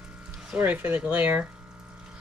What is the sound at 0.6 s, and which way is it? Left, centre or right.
Speech, right.